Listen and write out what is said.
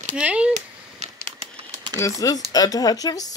Okay. This is A Touch of